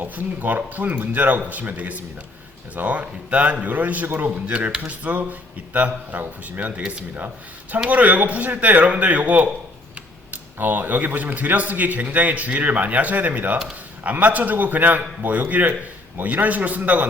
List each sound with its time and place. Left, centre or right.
0.0 s speech: right
4.4 s speech: right